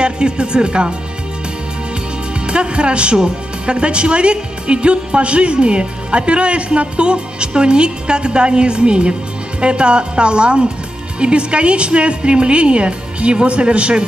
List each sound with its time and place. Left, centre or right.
0.0 s a woman's voice: right
2.4 s a woman's voice: right